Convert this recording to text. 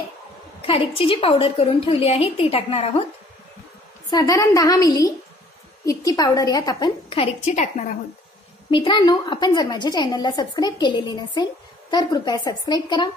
खारीकची जी powder करून ठेवली आहे ती टाकणार आहोत. साधारण 10 मिली इतकी पावडर यात आपण खारीकची टाकणार आहोत. मित्रांनो, आपण जर माझ्या चॅनलला सबस्क्राईब केलेले नसेल तर कृपया सबस्क्राईब करा.